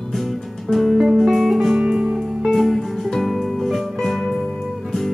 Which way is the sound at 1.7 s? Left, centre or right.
Centre.